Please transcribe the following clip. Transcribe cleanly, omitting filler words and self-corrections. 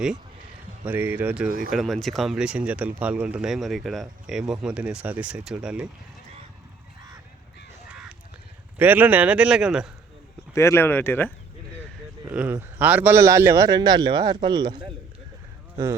మరి ఈరోజు ఇక్కడ మంచి కాంపిటీషన్ జతలు పాల్గొంటున్నాయి. మరి ఇక్కడ ఏ బహుమతిని సాధిస్తే చూడాలి. పేర్లు ఉన్నాయా దీనిలోకి? ఏమన్నా పేర్లు ఏమైనా పెట్టారా? ఆరు పళ్ళు ఆడలేవా? రెండు ఆడలేవా? ఆరు పళ్ళలో.